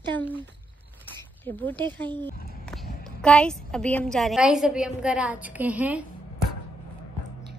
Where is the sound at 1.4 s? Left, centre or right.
Centre.